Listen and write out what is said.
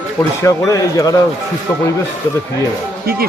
পরিষ্কার করে এই জায়গাটা সুস্থ পরিবেশ যাতে ফিরিয়ে দেয়। কি কি?